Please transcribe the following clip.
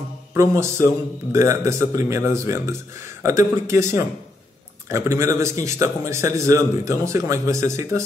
promoção dessas primeiras vendas. Até porque, assim, ó, é a primeira vez que a gente está comercializando, então não sei como é que vai ser a aceitação.